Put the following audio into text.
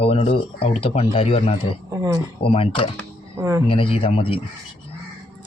അവനോട് അവിടുത്തെ പണ്ടാരി പറഞ്ഞാത്രേ, ഒമാനത്തെ ഇങ്ങനെ ചെയ്താൽ മതി.